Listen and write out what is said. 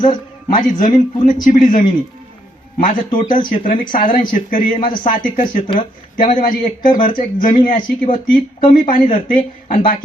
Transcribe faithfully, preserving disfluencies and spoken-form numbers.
जर माझी जमीन पूर्ण चिबडी जमीन आहे, माझं टोटल क्षेत्र, मी एक साधारण शेतकरी आहे, माझं सात एकर क्षेत्र, त्यामध्ये माझी एकर भरच एक जमीन आहे अशी की बा ती कमी पाणी धरते आणि बाकी.